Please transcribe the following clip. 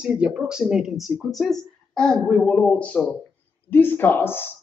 See the approximating sequences, and we will also discuss